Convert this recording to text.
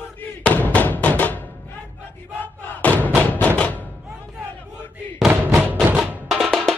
Ganpati Bappa.